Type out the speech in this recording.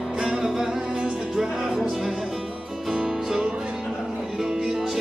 Kind of eyes that drive us mad. So you don't get.